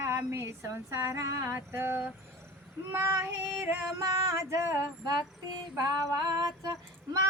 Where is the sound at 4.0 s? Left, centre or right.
Right.